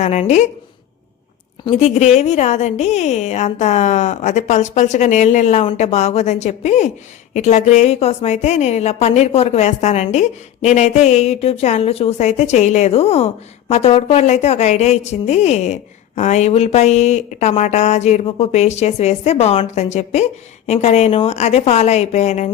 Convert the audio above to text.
అండి. ఇది గ్రేవీ రాదండి, అంత అదే పలుచ పలుచగా నీళ్ళ నీళ్ళ ఉంటే బాగోదని చెప్పి ఇట్లా గ్రేవీ కోసం అయితే నేను ఇలా పన్నీర్ కూరకు వేస్తానండి. నేనైతే ఏ యూట్యూబ్ ఛానల్ చూసి అయితే చేయలేదు. మా తోటికోడలు అయితే ఒక ఐడియా ఇచ్చింది, ఈ ఉల్లిపాయ, టమాటా, జీడిపప్పు పేస్ట్ చేసి వేస్తే బాగుంటుందని చెప్పి ఇంకా నేను అదే ఫాలో అయిపోయానండి.